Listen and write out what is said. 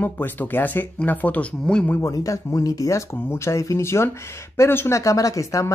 Puesto que hace unas fotos muy muy bonitas, muy nítidas, con mucha definición, pero es una cámara que está